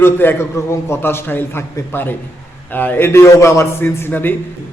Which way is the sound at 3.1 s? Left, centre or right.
Left.